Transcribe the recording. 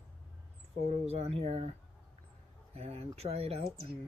Photos on here and try it out and